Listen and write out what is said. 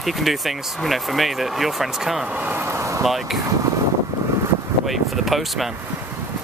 He can do things, you know, for me that your friends can't. Like, wait for the postman.